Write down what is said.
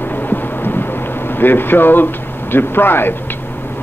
They felt deprived.